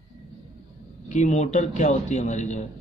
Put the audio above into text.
कि मोटर क्या होती है हमारी जो है।